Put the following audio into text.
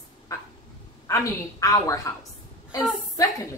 I mean, our house. And secondly,